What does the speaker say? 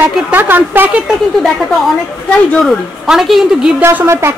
প্যাকেটটা, কারণ প্যাকেটটা কিন্তু দেখাটা অনেকটাই জরুরি। অনেকেই কিন্তু গিফট দেওয়ার সময়।